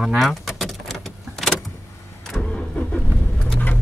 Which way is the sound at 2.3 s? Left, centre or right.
Centre.